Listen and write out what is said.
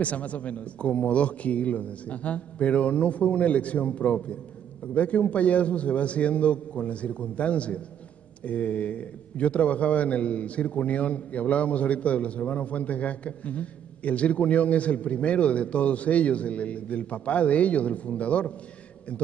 Pesa más o menos? Como 2 kilos, así. Ajá. Pero no fue una elección propia. Lo que pasa es que un payaso se va haciendo con las circunstancias. Yo trabajaba en el Circo Unión y hablábamos ahorita de los hermanos Fuentes Gasca. Y el Circo Unión es el primero de todos ellos, del papá de ellos, del fundador.